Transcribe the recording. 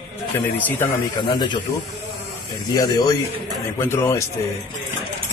Que me visitan a mi canal de YouTube. El día de hoy me encuentro.